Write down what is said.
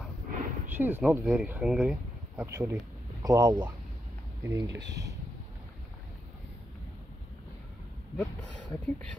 She is not very hungry, actually, Klaula in English. But I think she